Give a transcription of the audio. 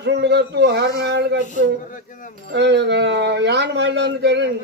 ಸುಳ್ಳುಗತ್ತು ಹಾರನಾಳ್ಗತ್ತು ಯಾನ್ ಮಾಡ್ಲ ಅಂತ ಕೇಳಿ.